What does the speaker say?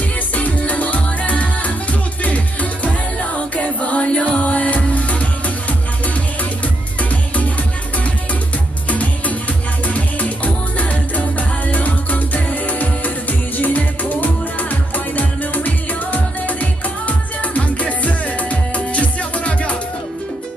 Si innamora. Tutti! Quello che voglio è un altro ballo con te, vertigine pura, puoi darmi un milione di cose anche se. Ci siamo, raga!